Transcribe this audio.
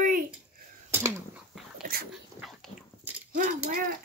No. Where?